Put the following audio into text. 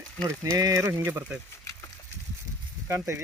ನೋಡಿ, ನೇರು ಹಿಂಗೆ ಬರ್ತಾ ಇದೆ, ಕಾಣ್ತಾ ಇದೆಯಾ?